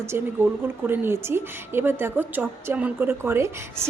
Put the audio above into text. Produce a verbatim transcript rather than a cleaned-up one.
আমি গোল গোল করে নিয়েছি। এবার দেখো চপ যেমন করে করে।